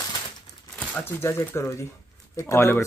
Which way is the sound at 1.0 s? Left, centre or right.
Left.